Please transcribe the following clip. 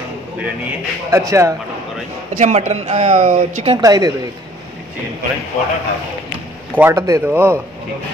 बिरयानी है। अच्छा। मटन कढ़ाई। अच्छा, मटन चिकन कढ़ाई दे दो एक। चिकन कढ़ाई क्वार्टर। क्वार्टर दे दो। ठीक।